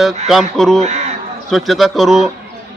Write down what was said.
काम करू, स्वच्छता करू.